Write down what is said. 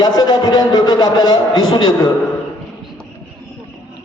याचं त्या ठिकाणी द्योतक आपल्याला दिसून येतं.